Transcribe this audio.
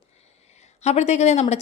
അപ്പോഴത്തേക്ക് നമ്മുടെ